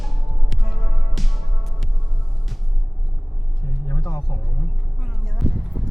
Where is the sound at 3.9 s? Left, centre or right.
Left.